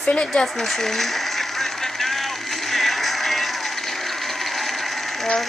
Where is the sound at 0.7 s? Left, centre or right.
Centre.